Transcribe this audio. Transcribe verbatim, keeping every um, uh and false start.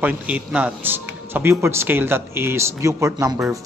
point eight knots. Sa Beaufort scale, that is Beaufort number.